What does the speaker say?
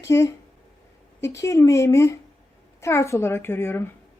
İki ilmeğimi ters olarak örüyorum.